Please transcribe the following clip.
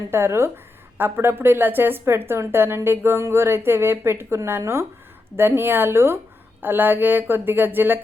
అంటారు. అప్పుడప్పుడు ఇలా చేసి పెడుతూ ఉంటానండి. గోంగూర అయితే వేపి పెట్టుకున్నాను, ధనియాలు, అలాగే కొద్దిగా జీలకర్ర.